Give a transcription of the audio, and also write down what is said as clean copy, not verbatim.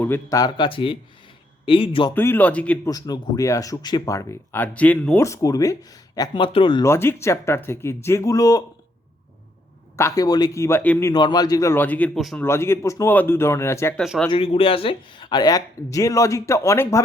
করবে তার কাছে এই যতই লজিকের প্রশ্ন ঘুরে আসুক সে পারবে। আর যে নোটস করবে একমাত্র লজিক চ্যাপ্টার থেকে, যেগুলো কাকে বলে কি বা এমনি নর্মাল যেগুলো লজিকের প্রশ্ন আবার দুই ধরনের আছে, একটা সরাসরি ঘুরে আসে আর এক যে লজিকটা অনেকভাবে।